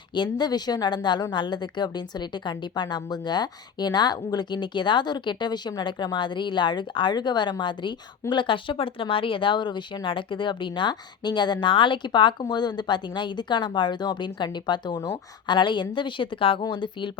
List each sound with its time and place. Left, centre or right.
0.1 s a woman's voice: left